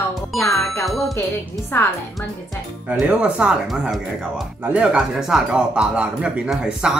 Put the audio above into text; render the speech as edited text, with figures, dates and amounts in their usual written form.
29個幾定唔知30零蚊嘅啫。你嗰個30零蚊係有幾多嚿啊？嗱，呢個價錢咧39個8啦，咁入邊咧係三。